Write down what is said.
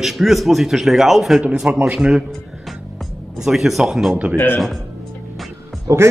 Spürst, wo sich der Schläger aufhält, dann ist halt mal schnell solche Sachen da unterwegs. Ne? Okay.